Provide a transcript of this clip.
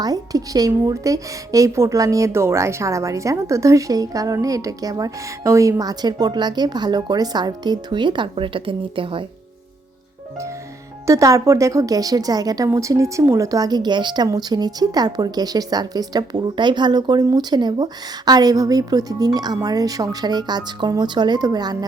ঠিক সেই মুহূর্তে এই পোটলা নিয়ে দৌড়ায় সারা বাড়ি, জানো তো। তো সেই কারণে এটাকে আবার ওই মাছের পোটলাকে ভালো করে সার্ফ দিয়ে ধুয়ে তারপর এটাতে নিতে হয়। তো তারপর দেখো গ্যাসের জায়গাটা মুছে নিচ্ছি, মূলত আগে গ্যাসটা মুছে নিচ্ছি, তারপর গ্যাসের সারফেসটা পুরোটাই ভালো করে মুছে নেব। আর এভাবেই প্রতিদিন আমার সংসারে কাজকর্ম চলে। তবে রান্না।